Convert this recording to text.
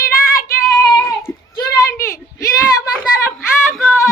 చూడండి, ఇదే మందారం ఆకు.